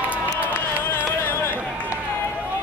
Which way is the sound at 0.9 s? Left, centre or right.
Left.